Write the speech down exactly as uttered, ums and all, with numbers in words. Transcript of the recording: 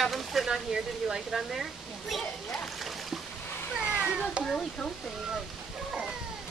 Have him sitting on here. Did he like it on there? Yeah. Yeah. He looked really comfy, like.